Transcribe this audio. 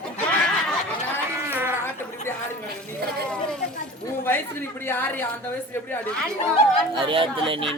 என்னடி நீ ஒரு ஆட்டம் இப்படி இப்படி ஆடி கிடக்குற நீ? உன் வயசுக்கு நீ இப்படி ஆடி, அந்த வயசுல எப்படி ஆடி? அறியாத்துல நீ.